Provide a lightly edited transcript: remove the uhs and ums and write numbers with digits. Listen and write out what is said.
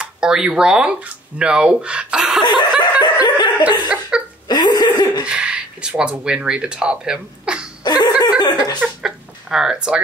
Are you wrong? No. He just wants Winry to top him. All right, so I